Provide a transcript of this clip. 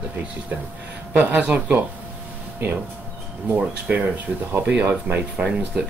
The pieces down. But as I've got, you know, more experience with the hobby, I've made friends that